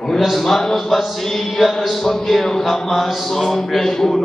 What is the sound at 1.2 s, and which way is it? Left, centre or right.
Mantra, centre.